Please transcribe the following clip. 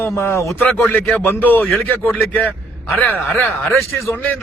ಉತ್ತರ ಕೊಡ್ಲಿಕ್ಕೆ, ಬಂದು ಹೇಳಿಕೆ ಕೊಡ್ಲಿಕ್ಕೆ. Arrest is only.